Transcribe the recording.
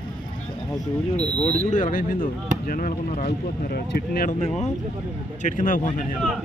చూడు చూడు రోడ్డు చూడు ఎలాగైపోయిందో, జనం ఎలాగున్నారు, ఆగిపోతున్నారు. చెట్టు నీడ ఉందేమో, చెట్టు కింద ఆగిపోతున్నారు జనం.